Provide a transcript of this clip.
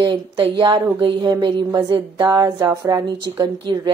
तैयार हो गई है मेरी मज़ेदार ज़ाफ़रानी चिकन की।